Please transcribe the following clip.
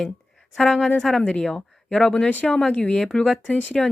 사랑하는 사람들이여, 여러분을 시험하기 위해 불같은 시련이.